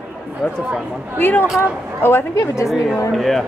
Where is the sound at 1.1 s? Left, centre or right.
Left.